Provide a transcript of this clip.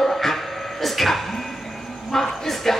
Wis gak.